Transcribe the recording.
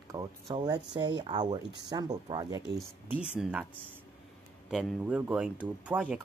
Code. So let's say our example project is Deez Nuts. Then we're going to project